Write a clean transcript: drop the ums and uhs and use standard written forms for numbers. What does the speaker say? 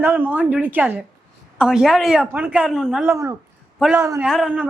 இருந்தாலும் முகம் ஜொலிக்காது. அவன் ஏழையா பணக்காரனும் நல்லவனும் பொல்லாதவனும் யாரா.